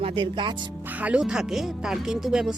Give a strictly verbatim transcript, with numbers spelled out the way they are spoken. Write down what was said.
আমাদের গাছ ভালো থাকে তার কিন্তু ব্যবস্থা।